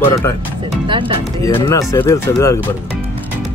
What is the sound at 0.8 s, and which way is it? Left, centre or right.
Speech, centre.